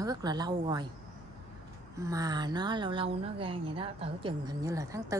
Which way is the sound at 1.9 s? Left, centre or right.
Centre.